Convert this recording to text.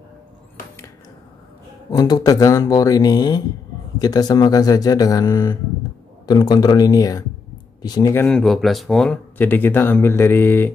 Untuk tegangan power ini kita samakan saja dengan tone control ini ya. Di sini kan 12 volt, jadi kita ambil dari